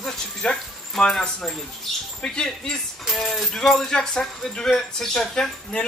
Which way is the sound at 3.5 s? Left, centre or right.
Centre.